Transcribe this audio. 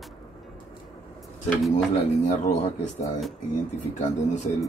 Seguimos la línea roja que está identificándonos el